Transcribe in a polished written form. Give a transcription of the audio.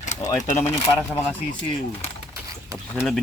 Oh, ito naman yung para sa mga sisiw. Tapos sila.